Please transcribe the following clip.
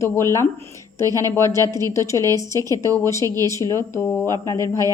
তো বললাম, তো এখানে বরযাত্রী তো চলে এসছে, খেতেও বসে গিয়েছিল। তো আপনাদের ভাই।